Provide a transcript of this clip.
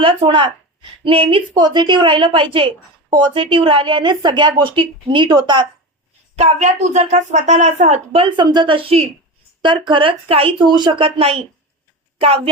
होणार. नेहमीच पॉझिटिव्ह राहिलं पाहिजे. पॉझिटिव्ह राहिल्याने सगळ्या गोष्टी नीट होतात. काव्या, तू जर का स्वतःला असं हतबल समजत असशील तर खरंच काहीच होऊ शकत नाही. काव्या.